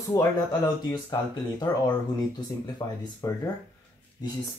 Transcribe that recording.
Who are not allowed to use calculator or who need to simplify this further, this is